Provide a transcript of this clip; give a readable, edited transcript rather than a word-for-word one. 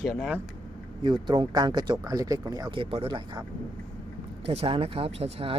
ขียวนะ อยู่ตรงกลางกระจกอันเล็กๆตรงนี้โอเคเปิดรถไหลครับ ช้าๆนะครับช้าๆ